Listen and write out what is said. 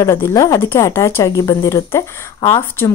ಆಡೋದಿಲ್ಲ, ಅದಕ್ಕೆ ಅಟ್ಯಾಚ್ ಆಗಿ ಬಂದಿರುತ್ತೆ. ಹಾಫ್.